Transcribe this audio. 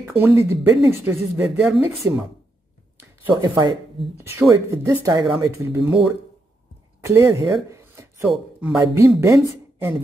Only the bending stresses where they are maximum. So if I show it with this diagram, it will be more clear here. So my beam bends, and